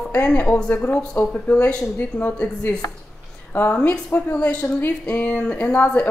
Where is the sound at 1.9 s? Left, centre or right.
Left.